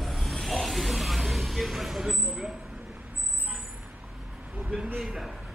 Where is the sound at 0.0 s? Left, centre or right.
Centre.